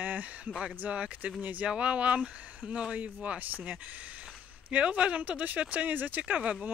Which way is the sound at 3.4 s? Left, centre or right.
Right.